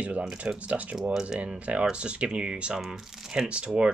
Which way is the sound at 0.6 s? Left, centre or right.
Right.